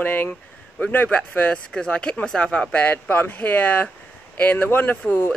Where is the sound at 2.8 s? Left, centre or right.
Left.